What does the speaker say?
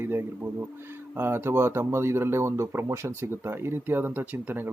ಆಗಿರ್ಬೋದು, ಅಥವಾ ತಮ್ಮ ಇದರಲ್ಲೇ ಒಂದು ಪ್ರಮೋಷನ್ ಸಿಗುತ್ತಾ, ಈ ರೀತಿಯಾದಂಥ ಚಿಂತನೆಗಳು.